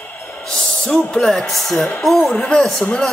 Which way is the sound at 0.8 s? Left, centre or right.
Centre.